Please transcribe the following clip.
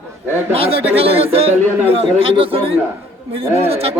মাঝে একটা খেলা গেছে খাগড়াছড়ি, মূলত।